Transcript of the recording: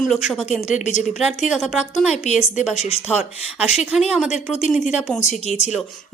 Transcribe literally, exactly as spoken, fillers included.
লোকসভা কেন্দ্রের বিজেপি প্রার্থী তথা প্রাক্তন আইপিএস দেবাশিস ধর। আর সেখানেই আমাদের প্রতিনিধিরা পৌঁছে গিয়েছিল।